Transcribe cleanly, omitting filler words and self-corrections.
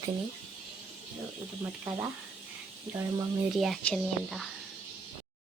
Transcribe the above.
ಇದು ಮಟ್ಕದ. ನೋಡಿ mummy reaction ಎಂತ.